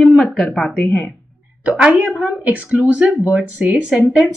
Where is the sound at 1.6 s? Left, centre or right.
Right.